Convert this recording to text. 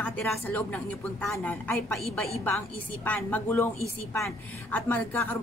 Nakatira sa loob ng inyong puntahanan ay paiba-iba ang isipan, magulo ang isipan, at magkakaroon.